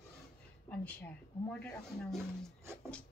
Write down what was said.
Ano siya? Umorder ako ng